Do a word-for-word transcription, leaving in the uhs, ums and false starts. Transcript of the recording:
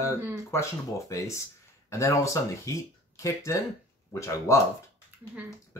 Mm-hmm. Questionable face. And then all of a sudden the heat kicked in, which I loved. Mm-hmm. But